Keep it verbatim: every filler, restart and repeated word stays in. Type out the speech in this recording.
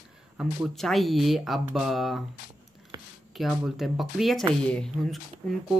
हमको चाहिए अब क्या बोलते हैं, बकरियां चाहिए उन, उनको।